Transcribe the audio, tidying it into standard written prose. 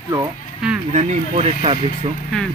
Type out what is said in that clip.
లో ఇదన్నీ imported fabrics.